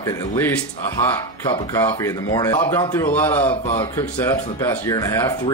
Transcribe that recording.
At least a hot cup of coffee in the morning. I've gone through a lot of cook setups in the past year and a half.